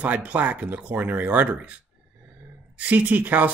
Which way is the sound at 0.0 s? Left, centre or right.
Right.